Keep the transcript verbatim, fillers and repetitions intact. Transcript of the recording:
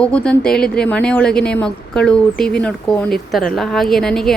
ಹೋಗುದಂತ ಹೇಳಿದರೆ ಮನೆಯೊಳಗೇ ಮಕ್ಕಳು T V ನೋಡ್ಕೊಂಡಿರ್ತಾರಲ್ಲ, ಹಾಗೆ ನನಗೆ.